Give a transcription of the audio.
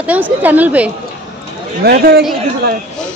हैं उसके चैनल पे। मैं तो।